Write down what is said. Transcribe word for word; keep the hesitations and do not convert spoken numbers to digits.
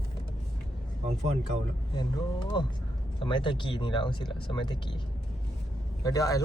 ของฟ้อนเก่าเนาะ เห็นโอ้สมัยตะกี้นี่แหละเอาสิละสมัยตะกี้แล้วเดี๋ยวไอ้